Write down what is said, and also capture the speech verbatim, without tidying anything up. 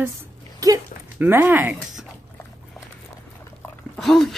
Get Max! Holy